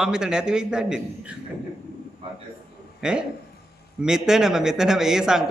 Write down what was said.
මම මෙතන නැති වෙයිද දන්නේ නෑ. ඈ මෙතනම ඒ.